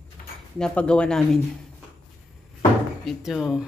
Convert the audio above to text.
Pinapagawa namin. Ito.